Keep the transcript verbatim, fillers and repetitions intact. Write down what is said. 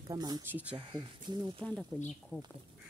Kama mchicha huu nimeupanda kwenye kopo.